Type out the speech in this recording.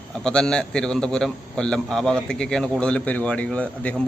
അപ്പോൾ തന്നെ തിരുവനന്തപുരം, കൊല്ലം ആ ഭാഗത്തേക്കൊക്കെയാണ് കൂടുതൽ പരിപാടികൾ അദ്ദേഹം.